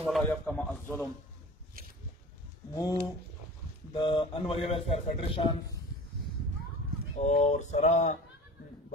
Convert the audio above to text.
ولا يبقى مع الظلم. مو د انوری ویلفیئر فیډریشن اور سرا۔